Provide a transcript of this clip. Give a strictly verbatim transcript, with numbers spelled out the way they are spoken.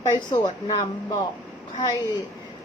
ไปสวดนำบอกให้